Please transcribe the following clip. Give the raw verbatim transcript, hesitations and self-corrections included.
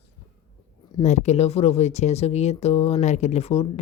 নারকেলও পুরোপুরি চেঞ্জ হয়ে গিয়ে, তো নারকেলের ফুড।